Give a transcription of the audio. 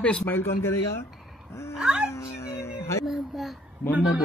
पे स्माइल कौन करेगा? मम्मा।